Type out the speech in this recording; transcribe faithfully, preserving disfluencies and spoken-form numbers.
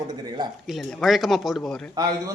போட்டுக்கிறீங்களா? இல்லை இல்லை, வழக்கமாக போடுபவர். ஆ, இது.